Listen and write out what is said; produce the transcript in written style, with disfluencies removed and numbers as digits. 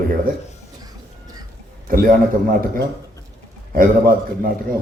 ಹೇಳಿದೆ, Kalyana Karnataka, Hyderabad Karnataka.